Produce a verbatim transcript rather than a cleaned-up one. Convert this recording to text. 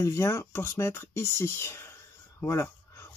Elle vient pour se mettre ici. Voilà.